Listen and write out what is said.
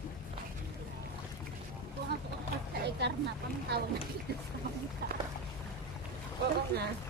Kung ako ay karna, pang tawag na dito sa bangka. Oo nga.